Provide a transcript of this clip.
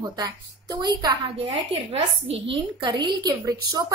होता है। तो वही कहा गया है कि रस विहीन करील के वृक्षों पर।